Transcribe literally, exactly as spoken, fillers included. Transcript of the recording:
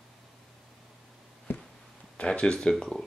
That is the goal.